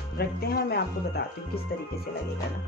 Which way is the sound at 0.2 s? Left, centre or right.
Left.